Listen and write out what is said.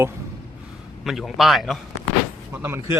มันอยู่ข้างใต้เนาะ น็อตน้ำมันเครื่อง